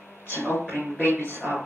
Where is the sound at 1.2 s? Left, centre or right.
Right.